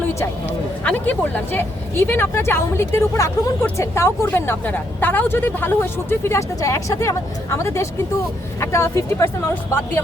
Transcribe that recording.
চাই। আমি কি বললাম যে ইভেন আপনারা যে আওয়ামী লীগদের উপর আক্রমণ করছেন তাও করবেন না আপনারা। তারাও যদি ভালো হয়ে সূত্রে ফিরে আসতে চায় একসাথে, আমাদের দেশ কিন্তু একটা 50% মানুষ বাদ দিয়ে।